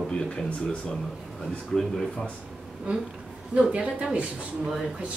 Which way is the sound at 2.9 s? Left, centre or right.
Right.